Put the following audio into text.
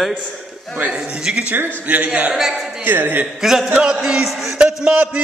Wait, did you get yours? Yeah, you got it. We're back to Get out of here. Because that's my piece. That's my piece.